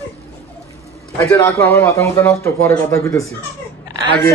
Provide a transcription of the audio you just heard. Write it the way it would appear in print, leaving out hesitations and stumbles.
আচ্ছা রাখো, আমার মাথা মতো নষ্ট, পরে কথা কইতেছি। আগে।